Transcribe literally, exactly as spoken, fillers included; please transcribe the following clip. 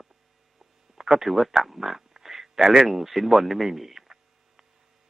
ก็ถือว่าต่ำมาก แต่เรื่องสินบนนี่ไม่มี